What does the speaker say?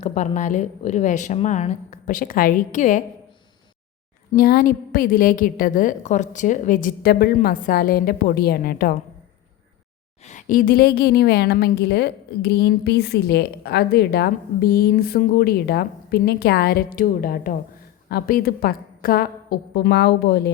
പറഞ്ഞാൽ ഒരു വിഷമമാണ്, പക്ഷെ കഴിക്കുവേ. ഞാനിപ്പോൾ ഇതിലേക്ക് ഇട്ടത് കുറച്ച് വെജിറ്റബിൾ മസാലേന്റെ പൊടിയാണ് കേട്ടോ. ഇതിലേക്ക് ഇനി വേണമെങ്കിൽ ഗ്രീൻ പീസില്ലേ അത് ഇടാം, ബീൻസും കൂടി ഇടാം, പിന്നെ ക്യാരറ്റും ഇടാം കേട്ടോ. അപ്പോൾ ഇത് പക്ക ഉപ്പുമാവ് പോലെ.